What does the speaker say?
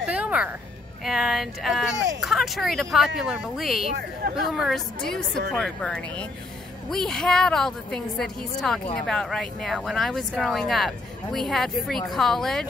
Boomer. And contrary to popular belief, boomers do support Bernie. We had all the things that he's talking about right now. When I was growing up, we had free college.